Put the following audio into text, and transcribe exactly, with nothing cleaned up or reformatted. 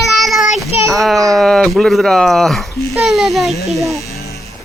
ஆ, குளிருதுடா.